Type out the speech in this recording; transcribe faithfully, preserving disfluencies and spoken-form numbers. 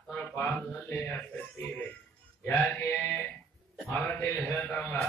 ಪಾದದಲ್ಲಿ ಆ ಶಕ್ತಿ ಇದೆ. ಯಾಕೆ ಮರಾಠಿಯಲ್ಲಿ ಹೇಳ್ತಾರಲ್ಲ.